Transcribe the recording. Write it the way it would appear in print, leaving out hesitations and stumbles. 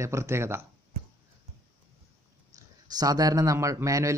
പ്രത്യേകത. സാധാരണ നമ്മൾ മാനുവൽ.